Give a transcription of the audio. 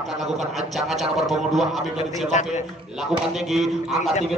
Akan lakukan ancang-ancang nomor punggung 2 Habib dari Celope, lakukan tinggi, angkat tinggi.